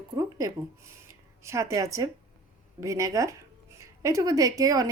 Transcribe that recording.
টুকরো লেবু, সাথে আছে ভিনেগার। এটুকু দেখে অনেক।